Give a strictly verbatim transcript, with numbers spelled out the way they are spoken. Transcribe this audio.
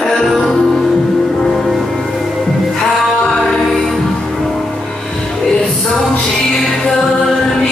Hello, how are you? It's so cheerful.